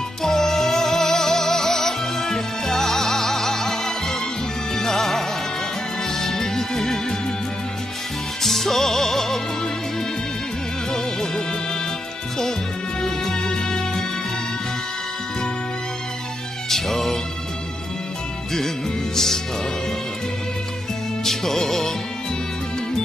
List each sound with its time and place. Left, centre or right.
0.2 s music: centre
8.4 s music: centre
10.9 s music: centre
13.0 s music: left
16.6 s music: centre
19.1 s music: centre
21.2 s music: centre